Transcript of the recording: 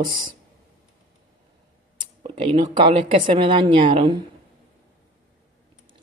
Porque hay unos cables que se me dañaron.